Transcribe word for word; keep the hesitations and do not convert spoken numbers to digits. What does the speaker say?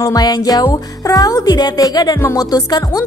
Lumayan jauh, Raul tidak tega dan memutuskan untuk